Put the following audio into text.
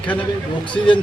নেবে, অক্সিজেন।